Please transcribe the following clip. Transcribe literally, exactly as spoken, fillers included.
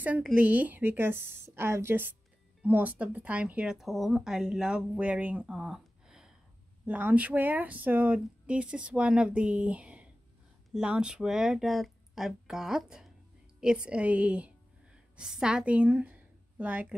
Recently, because I've just most of the time here at home, I love wearing uh, loungewear. So this is one of the loungewear that I've got. It's a satin like.